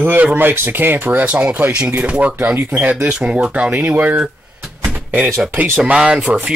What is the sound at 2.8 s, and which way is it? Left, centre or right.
Speech, right.